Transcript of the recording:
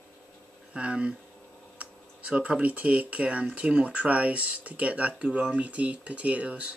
So I'll probably take 2 more tries to get that gourami to eat potatoes.